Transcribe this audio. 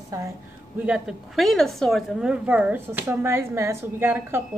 Side. We got the Queen of Swords in reverse, so somebody's mad. So we got a couple.